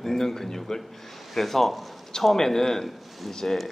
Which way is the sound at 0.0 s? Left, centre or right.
Centre.